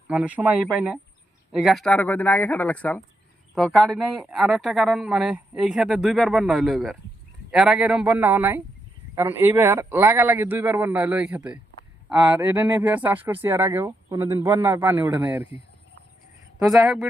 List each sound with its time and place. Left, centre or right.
0.1 s speech: centre
16.6 s speech: centre